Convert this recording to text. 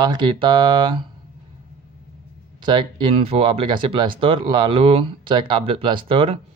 Kita cek info aplikasi Play Store, lalu cek update Play Store.